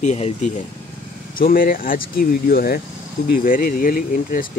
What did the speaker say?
Healthy है। जो मेरे आज की वीडियो है to be very really interesting.